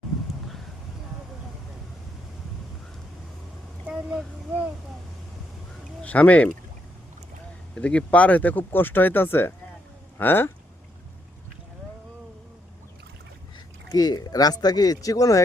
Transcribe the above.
শামীম, এটা কি পার হইতে খুব কষ্ট হইতাছে? হ্যাঁ, কি রাস্তা কি চিকন হয়ে?